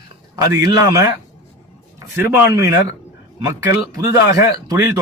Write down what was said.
அது இல்லாம சிறுபான்மையினர் மக்கள் புதிதாக தொழில்.